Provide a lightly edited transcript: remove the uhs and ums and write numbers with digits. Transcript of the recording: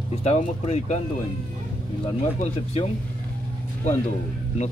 Estábamos predicando en la Nueva Concepción cuando nos